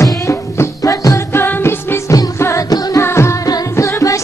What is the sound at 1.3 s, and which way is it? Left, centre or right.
Music, left.